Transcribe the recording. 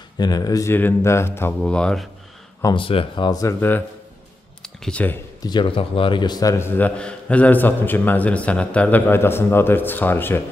Yenə öz yerində tablolar hamısı hazırdır. Keçək digər otaqları göstərim sizə. Nəzərə çatdım ki, mənzilin sənədləri də qaydasındadır, çıxarışı.